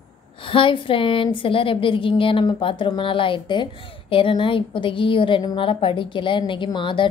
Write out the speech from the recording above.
Hi friends, எல்லோரும் எப்படி இருக்கீங்க? நம்ம பார்த்து ரொம்ப நாள் ஆயிட்டு. ஏன்னா இப்போதைக்கு ஒரு 2-3 நாளாக படிக்கலை. இன்றைக்கி மாதா.